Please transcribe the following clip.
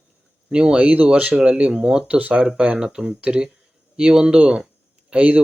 ನೀವು 5 ವರ್ಷಗಳಲ್ಲಿ 30,000 ರೂಪಾಯಿಯನ್ನು ತುಂಬುತ್ತೀರಿ. ಈ ಒಂದು 5.